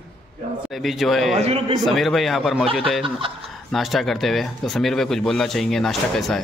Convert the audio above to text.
अभी जो है समीर भाई यहाँ पर मौजूद है नाश्ता करते हुए, तो समीर भाई कुछ बोलना चाहेंगे, नाश्ता कैसा है?